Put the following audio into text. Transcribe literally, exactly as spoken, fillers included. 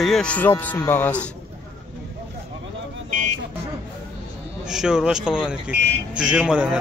Үш жүз алпыс мың бағасы. Үшеуі ұрғаш қалған еркек. Жүз жиырмадан.